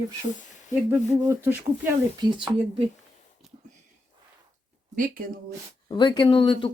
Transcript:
Що якби було, то ж купляли піцу, якби викинули. Викинули ту.